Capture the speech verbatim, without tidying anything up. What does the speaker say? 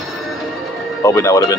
Hoping that would have been.